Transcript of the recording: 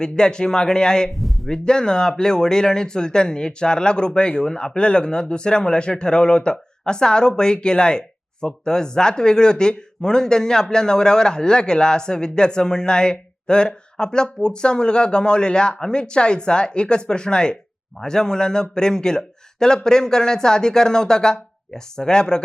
विद्याची मागणी आहे. विद्यानं आपले वडील आणि चुलत्यांनी 4 लाख रुपये घेऊन आपलं लग्न दुसऱ्या मुलाशी ठरवलं होतं असा आरोपही केला आहे. फक्त जात वेगळी होती म्हणून त्यांनी आपल्या नवऱ्यावर हल्ला केला असं विद्याचं म्हणणं आहे. तर आपला पोटचा मुलगा गमावलेल्या अमितच्या आईचा एकच प्रश्न आहे, माझ्या मुलानं प्रेम केलं, त्याला प्रेम करण्याचा अधिकार नव्हता का? या सगळ्या प्रकार.